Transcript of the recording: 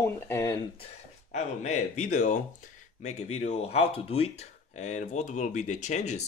And I will make a video how to do it and what will be the changes.